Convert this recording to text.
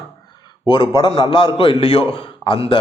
ஒரு படம் நல்லா இருக்கோ இல்லையோ, அந்த